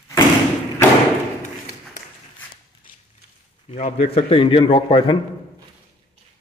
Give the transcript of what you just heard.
ये आप देख सकते हैं इंडियन रॉक पाइथन।